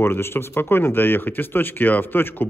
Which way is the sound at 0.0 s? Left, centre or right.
Left.